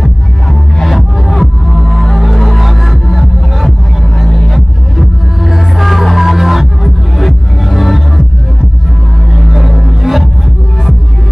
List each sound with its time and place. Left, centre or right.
0.0 s music: centre
4.9 s music: centre
9.3 s music: centre